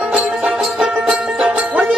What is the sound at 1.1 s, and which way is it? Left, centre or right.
Music, right.